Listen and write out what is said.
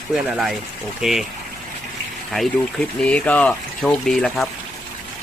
เปื้อนอะไร โอเค ใครดูคลิปนี้ก็โชคดีแล้วครับ